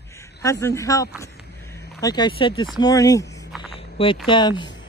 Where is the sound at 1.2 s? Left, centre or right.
Centre.